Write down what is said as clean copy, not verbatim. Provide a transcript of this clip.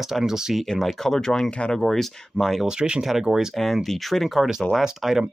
Items you'll see in my color drawing categories, my illustration categories, and the trading card is the last item.